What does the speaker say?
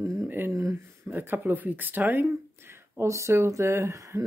In a couple of weeks' time. Also, the